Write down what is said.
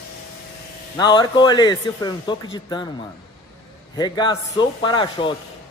Na hora que eu olhei assim, eu falei, não tô acreditando, mano. Regaçou o para-choque.